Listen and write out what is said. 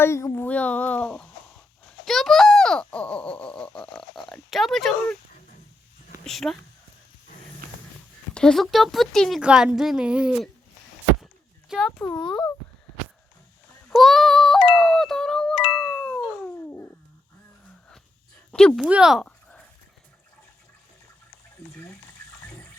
이거 뭐야? 점프! 점프, 점프. 싫어? 계속 점프 뛰니까 안 되네. 점프. 오, 더러워라. 이게 뭐야? 이제.